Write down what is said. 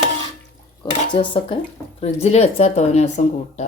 കുറച്ച് ദിവസമൊക്കെ ഫ്രിഡ്ജിൽ വെച്ചാൽ തോനെ ദിവസം കൂട്ടാം.